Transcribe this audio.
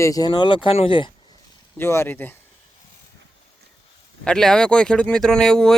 જાય છે, એનું અલગ ખાનું છે જો આ રીતે. એટલે હવે કોઈ ખેડૂત મિત્રોને એવું હોય.